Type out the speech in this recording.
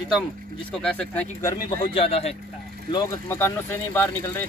सितम जिसको कह सकते हैं कि गर्मी बहुत ज़्यादा है, लोग मकानों से नहीं बाहर निकल रहे।